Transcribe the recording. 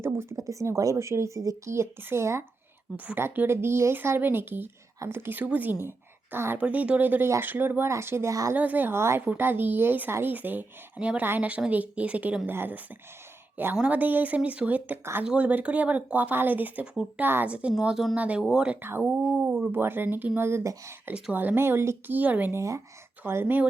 তো বুঝতে পারতেছি না, ঘরে বসে রয়েছে যে কী এতেছে, হ্যাঁ ফুটা কি ওটা দিয়েই সারবে নাকি, আমি তো কিছু বুঝি নি। তারপর দিয়ে দৌড়ে দৌড়ে আসলো বর, আসে দেখালো যে হয় ফুটা দিয়েই সারিছে। আমি আবার আয়নার সামনে দেখতে এসে কিরম দেখা যাচ্ছে। এখন আবার দেখে এসে এমনি সোহের কাজল বের করে আবার কপালে দিচ্ছে ফুটা, যাতে নজর না দেয়। ওরে ঠাউর বররা নাকি নজর দেয়, তাহলে সলমে বললে কী করবে না, হ্যাঁ সলমে।